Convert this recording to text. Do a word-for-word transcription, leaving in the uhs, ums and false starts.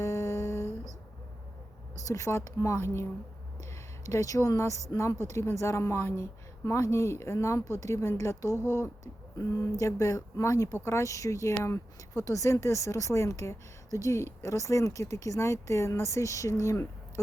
Сульфат магнію. Для чого нас, нам потрібен зараз магній? Магній нам потрібен для того, якби магній покращує фотосинтез рослинки. Тоді рослинки такі, знаєте, насищені.